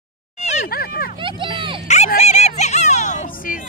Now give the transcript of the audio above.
That's it, that's it. Oh! She's